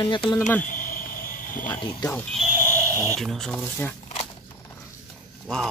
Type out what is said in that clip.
Ya teman-teman. Wadidaw, ini dinosaurusnya. Wow.